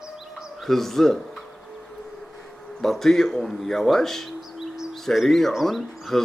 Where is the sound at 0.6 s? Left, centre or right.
Centre.